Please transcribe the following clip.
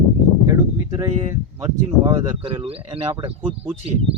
ખેડૂત મિત્રએ મરચીનું વાવેતર કરેલું છે, એને આપણે ખુદ પૂછીએ.